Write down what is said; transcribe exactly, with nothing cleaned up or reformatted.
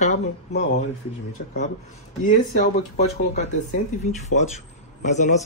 Acaba, uma hora, infelizmente acaba. E esse álbum aqui pode colocar até cento e vinte fotos, mas a nossa